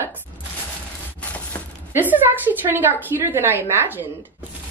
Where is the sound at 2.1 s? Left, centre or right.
Right.